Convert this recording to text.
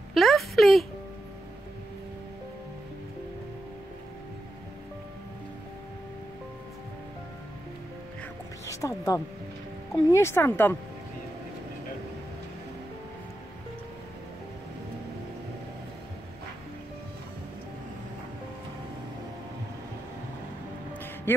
Lovely. Kom hier staan dan. Kom hier staan dan. Je